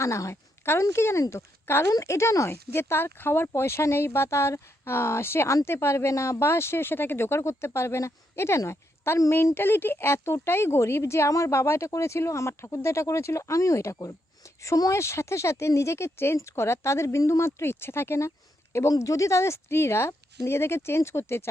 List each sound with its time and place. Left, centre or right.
0.0 s speech: left
1.2 s speech: left
1.6 s a woman's voice: left
1.9 s speech: left